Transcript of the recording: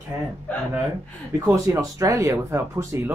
Can, you know? Because in Australia, with our pussy.